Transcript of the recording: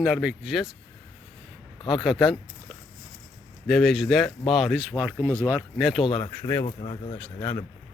Bekleyeceğiz. Hakikaten Deveci'de bariz farkımız var. Net olarak şuraya bakın arkadaşlar. Yani.